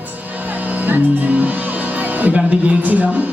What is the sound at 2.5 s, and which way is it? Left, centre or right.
Speech, right.